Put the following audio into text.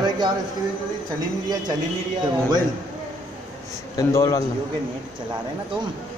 यार इसके लिए चल ही नहीं रिया, चल ही नहीं रिया। मोबाइल इंदौर वाला। जियो के नेट चला रहे हैं ना तुम।